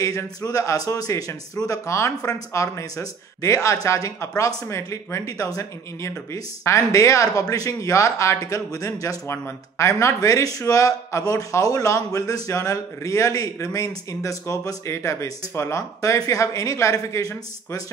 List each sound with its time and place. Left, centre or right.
0.0 s speech: left
9.3 s speech: left
14.9 s speech: left